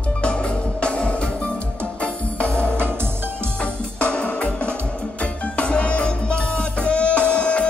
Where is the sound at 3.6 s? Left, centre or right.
Left.